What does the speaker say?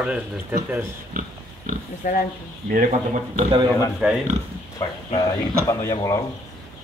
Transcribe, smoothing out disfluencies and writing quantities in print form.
Les tetes. Les delante. Mire cuántos mochos, cuenta ver los mochos que hai, para ir tapando ya volao.